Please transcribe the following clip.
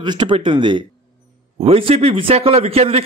దృష్టి పెట్టింది. వైసీపీ విశాఖలో వికేంద్రీకరణ.